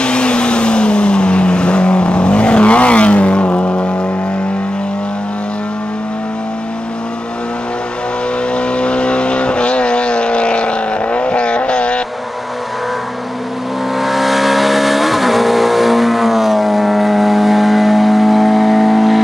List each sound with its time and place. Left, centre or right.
0.0 s vehicle: left
8.5 s vehicle: left
13.9 s vehicle: centre